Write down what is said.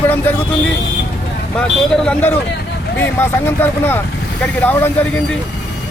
జరుగుతుంది. మా సోదరులందరూ మా సంఘం తరఫున ఇక్కడికి రావడం జరిగింది.